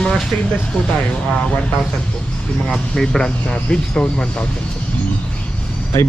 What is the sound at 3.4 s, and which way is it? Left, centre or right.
Speech, left.